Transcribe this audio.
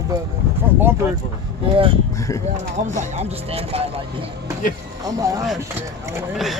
The front bumper. Yeah. Yeah. I was like, I'm just standing by like, yeah. I'm like, oh shit. I was like,